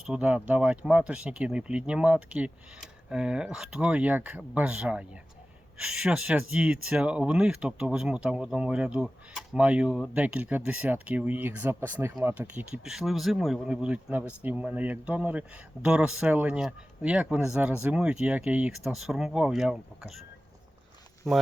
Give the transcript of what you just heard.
Туди давати маточники, неплідні матки, хто як бажає. Що зараз діється в них, тобто візьму там в одному ряду, маю декілька десятків їх запасних маток, які пішли в зиму, і вони будуть навесні в мене як донори до розселення. Як вони зараз зимують, як я їх там сформував, я вам покажу.